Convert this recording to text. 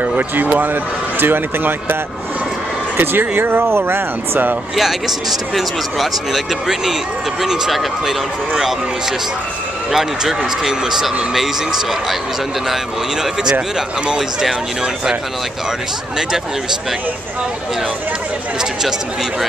Would you want to do anything like that? Because you're all around, so. Yeah, I guess it just depends what's brought to me. Like the Britney track I played on for her album was just, Rodney Jerkins came with something amazing, so it was undeniable. You know, if it's good, I'm always down, you know, and if I kind of like the artist, and I definitely respect, you know, Mr. Justin Bieber.